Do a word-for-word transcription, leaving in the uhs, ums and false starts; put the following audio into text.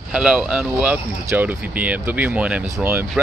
Hello and welcome to Joe Duffy B M W. My name is Ryan Brown.